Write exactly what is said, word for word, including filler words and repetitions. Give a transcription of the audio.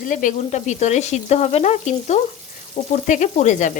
দিলে বেগুনটা ভিতরে সিদ্ধ হবে না, কিন্তু উপর থেকে পুড়ে যাবে।